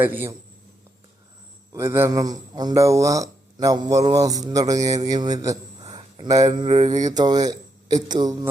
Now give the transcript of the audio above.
ആയിരിക്കും വിതരണം ഉണ്ടാവുക. നവംബർ മാസം തുടങ്ങിയായിരിക്കും 2000 രൂപയിലേക്ക് തുക എത്തുന്നത്.